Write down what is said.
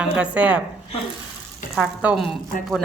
งก็แซ่บ ผักต้มพุ่น